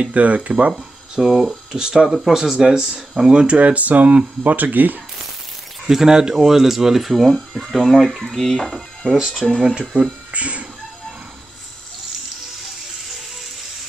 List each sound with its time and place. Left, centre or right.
0.0 s speech: right
0.7 s speech: centre
3.5 s speech: right
5.9 s speech: centre
8.7 s speech: centre
9.9 s speech: right